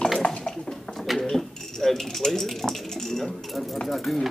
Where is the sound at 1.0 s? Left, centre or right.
Centre.